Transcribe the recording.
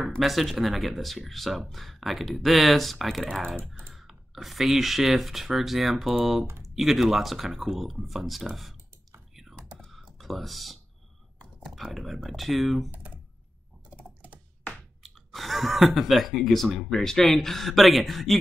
Message, and then I get this here. So I could do this. I could add a phase shift, for example. You could do lots of kind of cool and fun stuff, you know, plus pi divided by 2. That gives something very strange. But again, you